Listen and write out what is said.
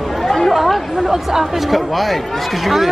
Ang luag, maluag sa akin. It's cut wide. It's because you really.